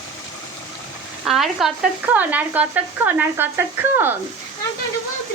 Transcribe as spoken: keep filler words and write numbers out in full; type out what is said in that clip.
আর কতক্ষণ, আর কতক্ষণ, আর কতক্ষণ?